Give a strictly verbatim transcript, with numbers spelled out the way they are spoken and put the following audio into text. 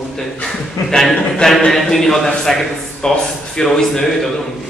Dann, dann, dann muss ich halt einfach sagen, das passt für uns nicht. Oder? Und